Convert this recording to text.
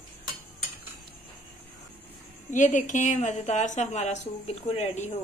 ये देखें मज़ेदार सा हमारा सूप बिल्कुल रेडी हो।